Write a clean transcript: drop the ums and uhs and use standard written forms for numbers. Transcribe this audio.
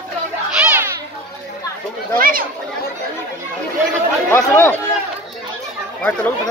बात सुनो भाई, चलो।